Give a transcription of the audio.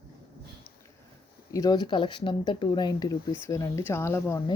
ఈరోజు కలెక్షన్ అంతా 290 రూపీస్వేనండి. చాలా బాగున్నాయి.